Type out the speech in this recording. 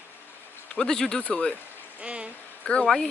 What did you do to it? Girl, why your